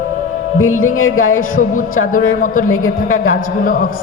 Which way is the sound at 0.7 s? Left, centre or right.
Left.